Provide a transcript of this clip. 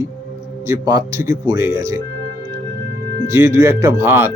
যে পাত থেকে পড়ে গেছে। যে দু একটা ভাত।